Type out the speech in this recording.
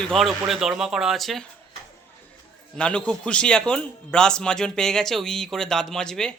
ঘর ওপরে দরমা করা আছে। নানু খুব খুশি এখন, ব্রাশ মাজন পেয়ে গেছে, ওই করে দাঁত মাজবে।